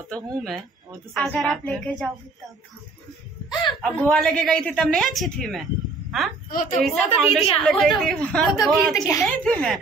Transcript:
तो हूँ मैं, वो तो अगर आप लेके जाओगे तब। अब गोवा लेके गई थी तब नहीं अच्छी थी मैं? हाँ, वो तो बीत गया, वो तो बीत गया। नहीं थी मैं।